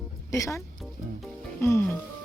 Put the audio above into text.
This one? อืม。